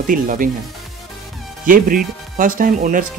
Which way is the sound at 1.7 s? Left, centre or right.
Right.